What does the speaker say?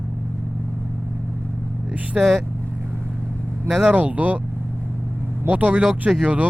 İşte neler oldu? Motovlog çekiyordum.